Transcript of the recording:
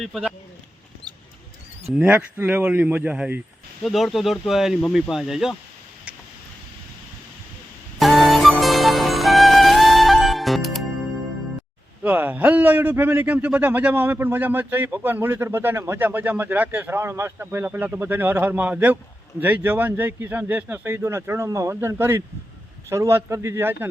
Next લેવલની મજા હે ઈ. તો દોડતો દોડતો એની મમ્મી પાસે જાય જો. તો hello YouTube family, કેમ છો બધા? મજામાં? અમે પણ મજામાં જ છીએ. ભગવાન મુરલીધર બધાને મજા મજામાં જ રાખે. શ્રાવણ માસના પહેલાં પહેલાં તો બધાને હર હર મહાદેવ, જય જવાન જય કિસાન. દેશના શહીદોના ચરણોમાં વંદન કરી શરૂઆત કરી દીધી આજના.